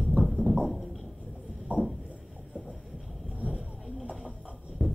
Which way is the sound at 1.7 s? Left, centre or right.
Right.